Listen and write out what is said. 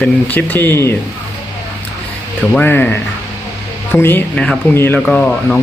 เป็นคลิปที่ ถือว่า พรุ่งนี้นะครับพรุ่งนี้แล้วก็น้อง